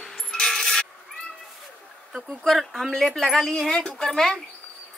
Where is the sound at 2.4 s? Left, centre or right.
Centre.